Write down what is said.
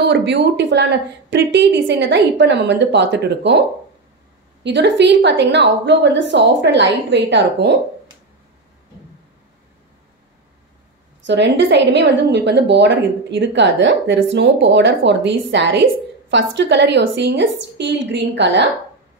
ஒரு பியூட்டிஃபுல்லான ப்ரிட்டி டிசைனை தான் இப்போ நம்ம வந்து பார்த்துட்டு இருக்கோம். இதோட ஃபீல் பார்த்தீங்கன்னா அவ்வளோ வந்து soft and light வெயிட்டாக இருக்கும். ஸோ ரெண்டு சைடுமே வந்து உங்களுக்கு வந்து பார்டர் இருக்காது. There is no border for these sarees. First colour you're seeing is steel green colour.